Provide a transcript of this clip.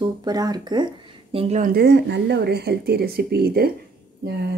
சூப்பராக இருக்குது. நீங்களும் வந்து நல்ல ஒரு ஹெல்த்தி ரெசிபி இது.